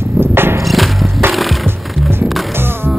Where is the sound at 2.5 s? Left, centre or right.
Right.